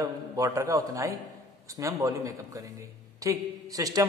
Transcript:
Water का उतना ही उसमें हम वॉल्यूम मेकअप करेंगे। ठीक, सिस्टम।